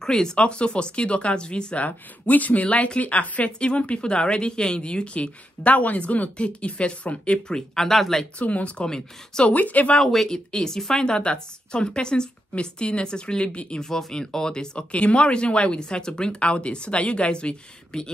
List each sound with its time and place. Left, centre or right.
0.0 s speech: centre
0.4 s speech: left
1.9 s speech: left
7.4 s speech: centre
8.4 s speech: left
8.8 s speech: centre
9.5 s speech: left
9.9 s speech: centre; by 13.7 s left
13.7 s speech: centre